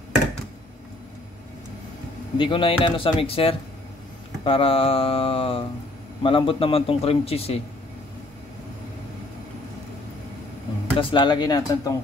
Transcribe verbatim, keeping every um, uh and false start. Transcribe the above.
Hindi ko na inano sa mixer para malambot naman tong cream cheese eh. Tapos lalagay natin tong